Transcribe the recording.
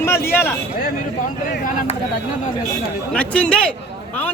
సినిమాలు తీయాలా? నచ్చింది. పవన్.